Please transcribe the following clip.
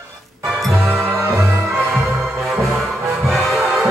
(no speech)